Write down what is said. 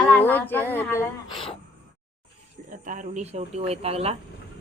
आता अरुणी शेवटी वैतागला.